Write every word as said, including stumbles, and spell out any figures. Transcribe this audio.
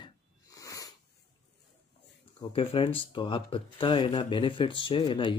Okay friends, તો આ બધા એના બેનિફિટ્સ છે, એના.